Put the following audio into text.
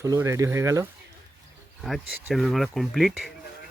হলো, রেডি হয়ে গেল। আজ চ্যানেল মারা কমপ্লিট।